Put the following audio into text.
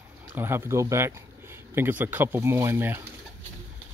Gonna have to go back. I think it's a couple more in there.